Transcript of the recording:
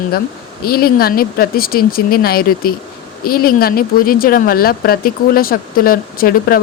ఈ లింగాన్ని ప్రతిష్ఠించింది నైరుతి. ఈ లింగాన్ని పూజించడం వల్ల ప్రతికూల శక్తుల చెడు ప్రభావం.